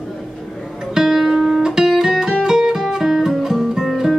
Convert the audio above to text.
(no speech)